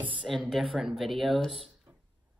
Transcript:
In different videos.